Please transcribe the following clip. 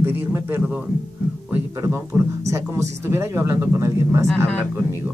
Pedirme perdón. Oye, perdón por... O sea, como si estuviera yo hablando con alguien más, hablar conmigo.